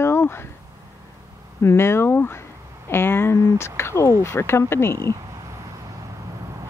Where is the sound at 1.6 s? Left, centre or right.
Left.